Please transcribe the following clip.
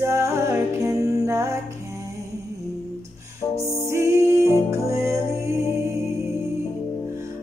Dark and I can't see clearly.